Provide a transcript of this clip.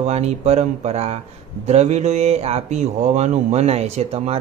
કરવાની પરંપરા દ્રવિડોએ આપી હોવાનું મનાય છે. તમારે.